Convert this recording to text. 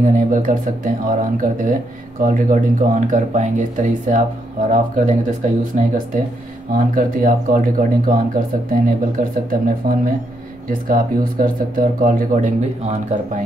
Enable कर सकते हैं और ऑन करते हुए कॉल रिकॉर्डिंग को ऑन कर पाएंगे इस तरीके से आप। और ऑफ कर देंगे तो इसका यूज़ नहीं कर सकते। ऑन करते ही आप कॉल रिकॉर्डिंग को ऑन कर सकते हैं, इनेबल कर सकते हैं अपने फ़ोन में, जिसका आप यूज़ कर सकते हैं और कॉल रिकॉर्डिंग भी ऑन कर पाएंगे।